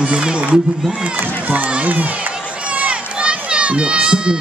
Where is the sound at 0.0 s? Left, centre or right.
Right.